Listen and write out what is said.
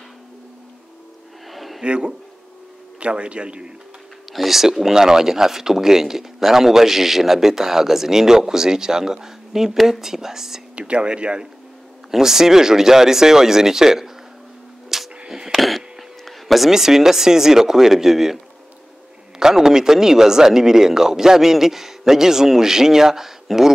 Yego, byabaye ryari ibyo bintu? Ese umwana wanjye ntafite ubwenge? Naramubajije na Beti ahagaze, ninde wakuzira cyangwa ni Beti base? Ibyo byabaye ryari? Musibe ejo ryari se wagize ni kera? Maze iminsi 2 ndasinzira kubera ibyo bintu, kandi ubwo mpita nibaza n'ibirengaho bya bindi nagize umujinya mbura.